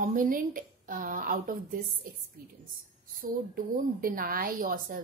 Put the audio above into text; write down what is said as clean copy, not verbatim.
Prominent out of this experience. So don't deny yourself.